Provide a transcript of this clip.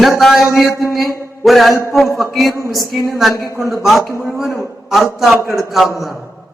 സുന്നത്തായ ഉദിയത്തിന് ഒരല്പം ഫക്കീറും മിസ്കീനും നൽകിക്കൊണ്ട് ബാക്കി മുഴുവനും അറുത്ത ആൾക്കെടുക്കാവുന്നതാണ്.